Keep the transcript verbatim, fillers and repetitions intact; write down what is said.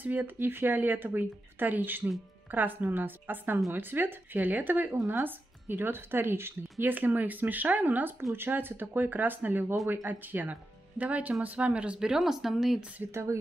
цвет и фиолетовый вторичный. Красный у нас основной цвет, фиолетовый у нас идет вторичный. Если мы их смешаем, у нас получается такой красно-лиловый оттенок. Давайте мы с вами разберем основные цветовые.